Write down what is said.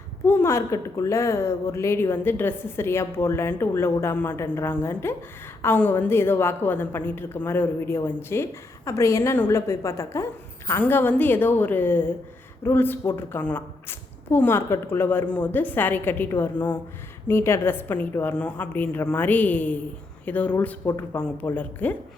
பூ மார்க்கெட்டுக்குள்ளே ஒரு லேடி வந்து ட்ரெஸ்ஸு சரியாக போடலன்ட்டு உள்ளே விட மாட்டேன்றாங்கன்ட்டு அவங்க வந்து ஏதோ வாக்குவாதம் பண்ணிகிட்டு இருக்க மாதிரி ஒரு வீடியோ வந்துச்சு. அப்புறம் என்னென்னு உள்ளே போய் பார்த்தாக்கா அங்கே வந்து ஏதோ ஒரு ரூல்ஸ் போட்டிருக்காங்களாம். பூ மார்க்கெட்டுக்குள்ளே வரும்போது சாரீ கட்டிட்டு வரணும், நீட்டாக ட்ரெஸ் பண்ணிக்கிட்டு வரணும் அப்படின்ற மாதிரி ஏதோ ரூல்ஸ் போட்டிருப்பாங்க போல இருக்குது.